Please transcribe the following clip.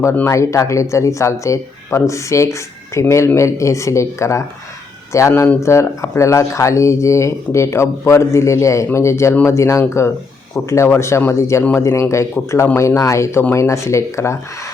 नाही टाकले तरी चालते, पण sex female, mail हे सिलेक्ट करा. त्यानंतर आपल्याला खाली जे date of birth दिलेले आहे, म्हणजे जन्मदिनांक, कुठल्या वर्षामध्ये जन्मदिनांक आहे, कुठला महिना आहे, तो महिना सिलेक्ट करा.